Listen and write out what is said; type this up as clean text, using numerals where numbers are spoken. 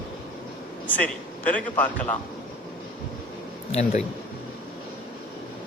சரி, பிறகு பார்க்கலாம். நன்றி.